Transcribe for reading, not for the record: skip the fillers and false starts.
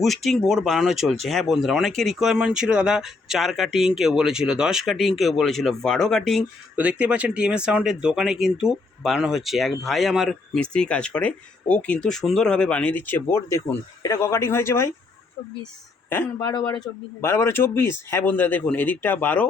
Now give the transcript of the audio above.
Boosting board বানানো চলছে। হ্যাঁ বন্ধুরা, অনেকে রিকোয়ারমেন্ট ছিল দাদা 4 কাটিং, কেউ বলেছিল 10 কাটিং, কেউ বলেছিল 12 কাটিং। তো দেখতে পাচ্ছেন টিএমএস সাউন্ডের দোকানে কিন্তু বানানো হচ্ছে। এক ভাই আমার মিস্ত্রি কাজ করে, ও কিন্তু সুন্দরভাবে বানিয়ে দিচ্ছে বোর্ড। দেখুন এটা ক কাটিং হয়েছে ভাই? 24। হ্যাঁ? 12 12 24। 12 12 24। হ্যাঁ বন্ধুরা দেখুন এদিকটা 12।